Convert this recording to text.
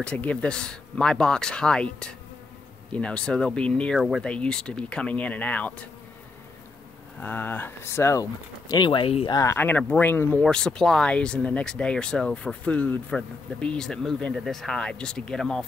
To give this my box height, you know, so they'll be near where they used to be coming in and out. So anyway, I'm going to bring more supplies in the next day or so for food for the bees that move into this hive, just to get them all.